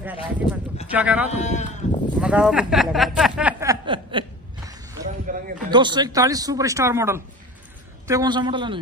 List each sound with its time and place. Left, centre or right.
0.0 s speech: centre
1.4 s sheep: left
2.1 s a sound: centre; by 5.4 s right
5.7 s speech: centre